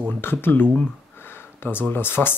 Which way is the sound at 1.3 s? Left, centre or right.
Left.